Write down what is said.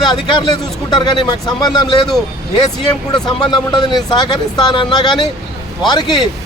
అధికారులే చూసుకుంటారు కానీ మాకు సంబంధం లేదు, ఏ సీఎం కూడా సంబంధం ఉండదు, నేను సహకరిస్తానన్నా కానీ వారికి.